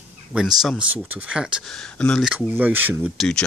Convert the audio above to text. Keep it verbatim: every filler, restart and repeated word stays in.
when some sort of hat and a little lotion would do just.